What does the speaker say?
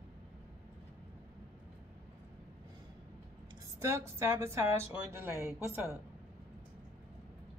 Stuck, sabotage, or delayed. What's up?